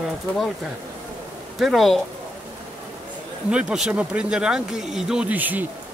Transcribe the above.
L'altra volta, però noi possiamo prendere anche i 12.